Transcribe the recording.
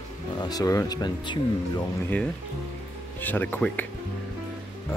So we won't spend too long here. Just had a quick